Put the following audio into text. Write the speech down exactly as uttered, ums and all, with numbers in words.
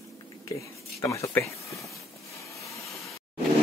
Oke, kita masuk deh.